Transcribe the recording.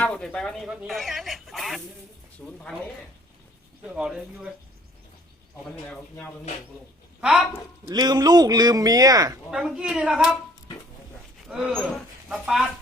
ไปวันนี้วันนี้0,000นี้ เครื่องออกเลยพี่เว้ย เอาไปทางไหนเอายาวไปหนึ่งคุณ ครับ ลืมลูกลืมเมีย ไปเมื่อกี้นี่แหละครับ เออละปาด